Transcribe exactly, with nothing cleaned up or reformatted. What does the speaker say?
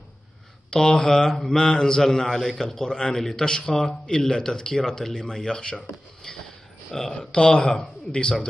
Taha ma anzalna alayka al-Qur'ana litashqa illa tadhkiratan liman yakhsha. Uh, Taha, these are the